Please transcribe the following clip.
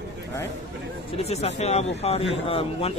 Right? So this is Sahih al-Bukhari.